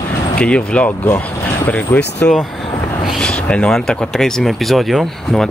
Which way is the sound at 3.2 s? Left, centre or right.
Centre.